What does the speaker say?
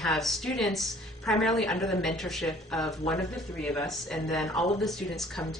Have students primarily under the mentorship of one of the three of us, and then all of the students come.